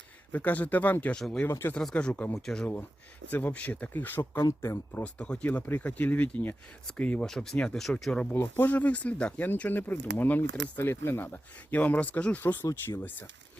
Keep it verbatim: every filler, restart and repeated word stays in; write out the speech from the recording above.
Ви кажете, вам тяжело, я вам сейчас расскажу, кому тяжело. Це вообще такий шок-контент просто. Хотіла приїхати телевидение з Києва, щоб зняти, що вчора було. По живих слідах. Я нічого не придумав, воно мені триста лет не надо. Я вам розкажу, що случилося.